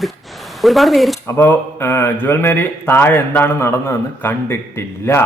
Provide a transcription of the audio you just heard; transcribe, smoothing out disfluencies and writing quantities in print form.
ഒരുപാട് പേര്. അപ്പോൾ ജുവൽ മേരി താഴെ എന്താണ് നടന്നതെന്ന് കണ്ടിട്ടില്ല.